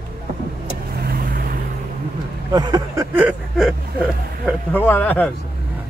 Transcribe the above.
What else?